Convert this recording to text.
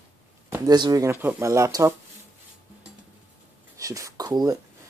This is where you're going to put my laptop. Should cool it.